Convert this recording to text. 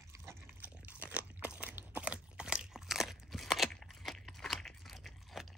(no speech)